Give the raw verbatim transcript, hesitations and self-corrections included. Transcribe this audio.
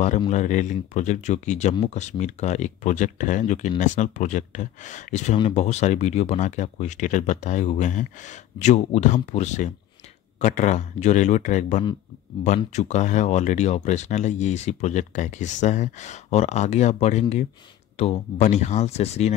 Baramulla rail link project जो कि जम्मू कश्मीर का एक प्रोजेक्ट है, जो कि नेशनल प्रोजेक्ट है। इस पर हमने बहुत सारे वीडियो बना के आपको स्टेटस बताए हुए हैं। जो उधमपुर से कटरा जो रेलवे ट्रैक बन बन चुका है, ऑलरेडी ऑपरेशनल है, ये इसी प्रोजेक्ट का एक हिस्सा है। और आगे आप बढ़ेंगे तो बनिहाल से श्रीनगर।